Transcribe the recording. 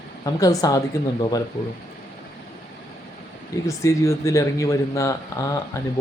നമുക്കത് സാധിക്കുന്നുണ്ടോ പലപ്പോഴും? ഈ ക്രിസ്തീയ ജീവിതത്തിൽ ഇറങ്ങി വരുന്ന ആ അനുഭവം.